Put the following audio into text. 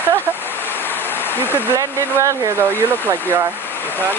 You could blend in well here though. You look like you are.